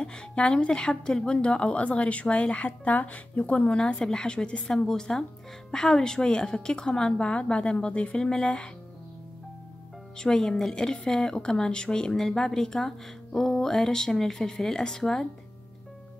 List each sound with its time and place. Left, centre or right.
0.0 s speech: centre
10.1 s speech: centre